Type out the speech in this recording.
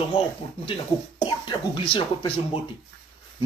mwa opportunité na kukota, kuglisser, na kupesa mbote.